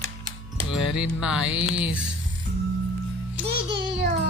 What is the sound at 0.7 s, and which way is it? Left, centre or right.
Speech, centre.